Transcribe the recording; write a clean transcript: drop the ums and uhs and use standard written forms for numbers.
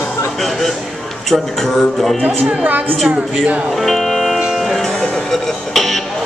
Trying to curve our YouTube appeal.